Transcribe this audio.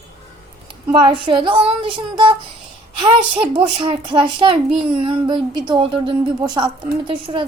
Var şöyle. Onun dışında her şey boş arkadaşlar. Bilmiyorum, böyle bir doldurdum bir boşalttım. Bir de şurada.